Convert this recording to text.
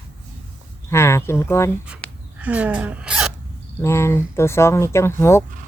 ห้าขึ้นก่อน ห้า แม่นตัวสองนี่จังหก